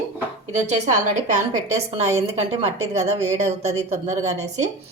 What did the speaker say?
ఇది వచ్చేసి already pan పెట్టేసుకున్నా, ఎందుకంటే మట్టిది కదా, వేడి అవుతుంది తొందరగా అనేసి.